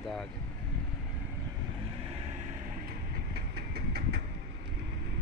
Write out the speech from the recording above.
Cidade.